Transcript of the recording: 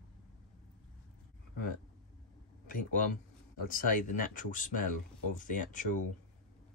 Right, pink one. I'd say the natural smell of the actual